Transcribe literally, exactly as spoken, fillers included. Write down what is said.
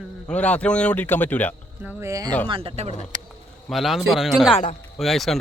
നമ്മൾ രാത്രി ഇങ്ങനെ ഇവിടെ ഇരിക്കാൻ പറ്റൂല. വേഗം മണ്ടട്ടെ ഇവിടുന്ന്. മല എന്ന് പറഞ്ഞു. ചുറ്റും കാടാ. ഗൈസ്.